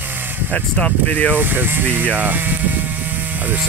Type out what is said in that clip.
I had to stop the video because the other